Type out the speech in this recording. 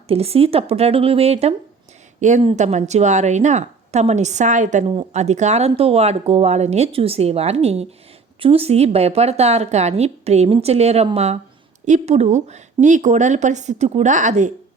తెలిసి తప్పుటడుగులు వేయటం. ఎంత మంచివారైనా తమ నిస్సాయతను అధికారంతో వాడుకోవాలనే చూసేవారిని చూసి భయపడతారు కానీ ప్రేమించలేరమ్మా. ఇప్పుడు నీ కోడలి పరిస్థితి కూడా అదే.